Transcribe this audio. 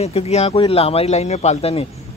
क्योंकि यहाँ कोई हमारी लाइन में पालता नहीं।